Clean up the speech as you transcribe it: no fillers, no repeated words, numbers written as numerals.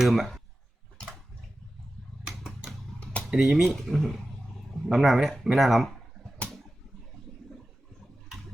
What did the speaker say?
มอ่ะ ไอ้ดีมี่อื้อหือ ล้ำหน้าไหมเนี่ย ไม่น่าล้ำ